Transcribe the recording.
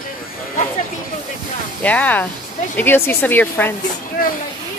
Lots of people that come. Yeah. Maybe you'll see some of your friends. Girl like you.